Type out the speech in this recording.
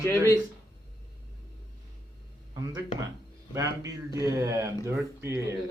Ceviz. Fındık mı? Ben bildim. 4-1.